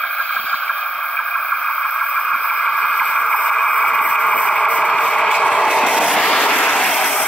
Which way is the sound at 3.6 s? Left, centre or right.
Left.